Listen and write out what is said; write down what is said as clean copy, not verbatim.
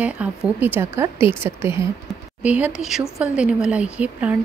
आप वो भी जाकर देख सकते हैं। बेहद ही शुभ फल देने वाला ये प्लांट।